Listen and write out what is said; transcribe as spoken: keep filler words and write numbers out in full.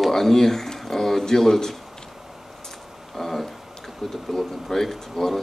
Они э, делают э, какой-то пилотный проект в Воронеже.